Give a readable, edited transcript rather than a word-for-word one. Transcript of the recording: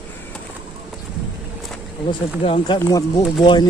Kalau saya tidak angkat muat buah ini.